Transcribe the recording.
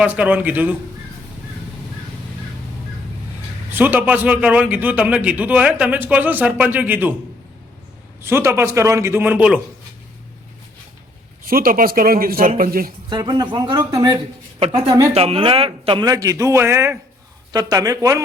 તપાસ કરવાનું કીધું હતું? શું તપાસ કરવાનું કીધું? તમને કીધું તો હે, તમે જ કહો છો સરપંચે કીધું. શું તપાસ કરવાનું કીધું મને બોલો. શું તપાસ કરવાનું કીધું સરપંચે? સરપંચને ફોન કરો કે તમે જ? પણ તમે જ. તમને કીધું હોય તો તમે કોણ?